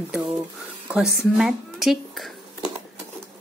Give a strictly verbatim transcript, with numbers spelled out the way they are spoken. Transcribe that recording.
The cosmetic.